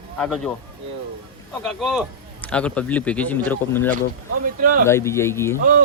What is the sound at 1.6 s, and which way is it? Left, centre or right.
Speech, centre.